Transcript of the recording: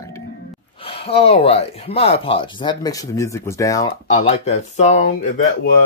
All right, my apologies. I had to make sure the music was down. I like that song, and that was